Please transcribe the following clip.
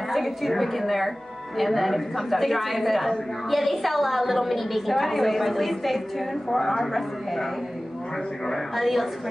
Stick a toothpick in there, and then if it comes out dry, it's done. Yeah, they sell little mini baking So anyways, please stay tuned for our recipe. Adios.